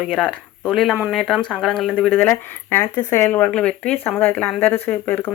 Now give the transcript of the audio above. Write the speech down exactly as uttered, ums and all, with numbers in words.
போகிறார். தொழில முன்னேற்றம், சங்கடங்களிலிருந்து விடுதலை, நினைச்ச செயல்பாடுகள் வெற்றி, சமுதாயத்தில் அந்தரசு பெருக்கும்.